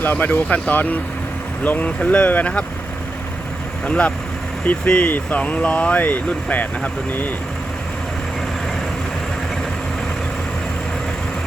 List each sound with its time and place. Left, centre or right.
0.0 s speech: left
3.8 s speech: centre